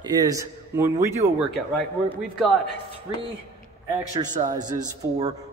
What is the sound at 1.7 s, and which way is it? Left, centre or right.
Speech, centre.